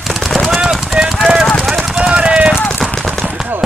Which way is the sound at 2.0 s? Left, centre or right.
Right.